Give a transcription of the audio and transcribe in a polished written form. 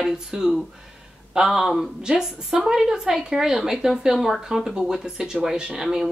To just somebody to take care of them, make them feel more comfortable with the situation. I mean,